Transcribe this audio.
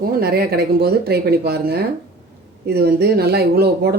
நிறையா கிடைக்கும்போது ட்ரை பண்ணி பாருங்கள். இது வந்து நல்லா இவ்வளோ போடணும்.